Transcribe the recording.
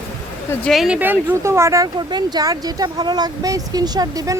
তো যেই নেবেন দ্রুত অর্ডার করবেন, যার যেটা ভালো লাগবে স্ক্রিনশট দিবেন।